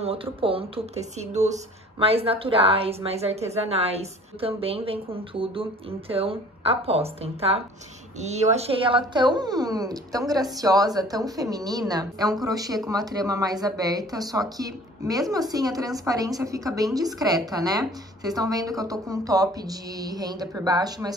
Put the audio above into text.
Um outro ponto, tecidos mais naturais, mais artesanais, também vem com tudo, então apostem, tá? E eu achei ela tão, tão graciosa, tão feminina. É um crochê com uma trama mais aberta, só que mesmo assim a transparência fica bem discreta, né? Vocês estão vendo que eu tô com um top de renda por baixo, mas